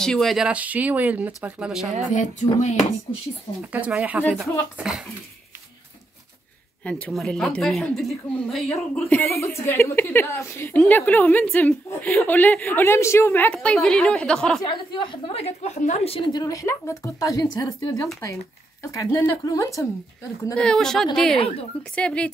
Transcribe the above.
شي وادي راه الشيوه يا البنات تبارك الله ما شاء الله. فيها الثومه يعني كلشي سخون. كانت معايا حفيظة. هانتوما لاله دنيا. ندير لكم النهير ونقول لكم أنا نضت كاع ما كاين لا ناكلوه من تم ولا نمشيو معاك طيبي لينا وحده أخرى. عاودت لي واحد المرة قالت لك واحد النهار مشينا نديروا رحله، قالت لك الطاجين تهرس لينا ديال الطين، قالت لك عندنا ناكلو من تم. قلنا واش غديري؟ مكتاب لي.